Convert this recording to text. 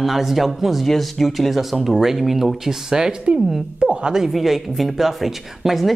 Análise de alguns dias de utilização do Redmi Note 7, tem porrada de vídeo aí vindo pela frente, mas